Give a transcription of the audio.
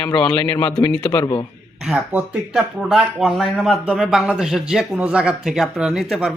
আমরা অনলাইনের মাধ্যমে নিতে পারবো? হ্যাঁ, প্রত্যেকটা প্রোডাক্ট অনলাইনের মাধ্যমে বাংলাদেশের যে কোনো জায়গার থেকে আপনারা নিতে পারবেন।